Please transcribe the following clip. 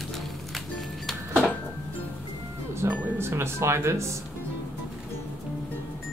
So we're just going to slide this.